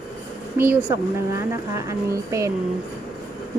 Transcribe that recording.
มีอยู่สองเนื้อนะคะ อันนี้เป็น